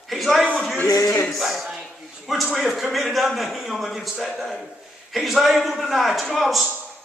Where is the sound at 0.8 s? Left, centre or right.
Left.